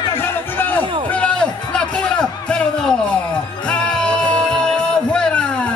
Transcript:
Cuidado, cuidado, la tira, pero no. ¡Afuera!